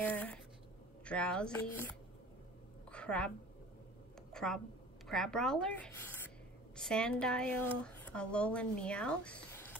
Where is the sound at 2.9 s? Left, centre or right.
Centre.